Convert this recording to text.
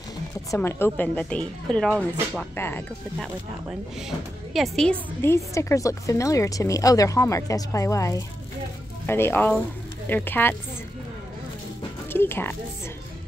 That someone opened, but they put it all in a Ziploc bag. I'll put that with that one. Yes, these stickers look familiar to me. Oh, they're Hallmark. That's probably why. Are they all... They're cats. Kitty cats.